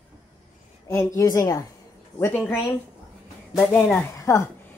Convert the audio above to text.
And using a whipping cream. But then,